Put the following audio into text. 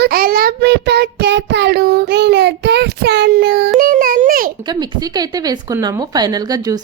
ఎలా ప్రిపేర్ చేస్తారు? నేను చేస్తాను. నేను ఇంకా మిక్సీకి అయితే వేసుకున్నాము. ఫైనల్ గా జ్యూస్.